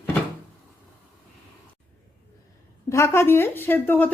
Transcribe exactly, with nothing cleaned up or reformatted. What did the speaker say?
ঢাকা দিয়ে সেদ্ধ হতে।